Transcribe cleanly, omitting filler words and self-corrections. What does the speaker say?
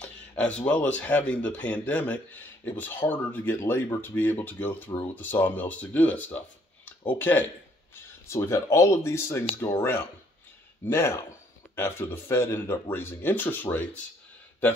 As well as having the pandemic, it was harder to get labor to be able to go through with the sawmills to do that stuff. Okay, so we've had all of these things go around. Now, after the Fed ended up raising interest rates, that's